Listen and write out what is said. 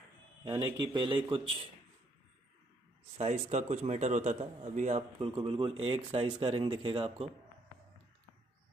यानी कि पहले ही कुछ साइज़ का कुछ मैटर होता था, अभी आप बिल्कुल बिल्कुल एक साइज़ का रिंग दिखेगा आपको।